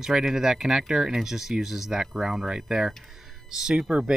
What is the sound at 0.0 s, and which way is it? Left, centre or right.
Speech, centre.